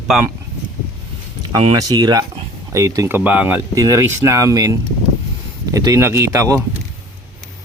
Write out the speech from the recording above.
Pump ang nasira. Ay, ito yung kabangal. Tinaris namin. Ito yung nakita ko.